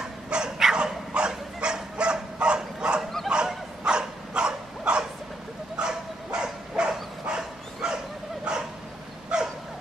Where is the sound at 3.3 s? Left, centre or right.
Right.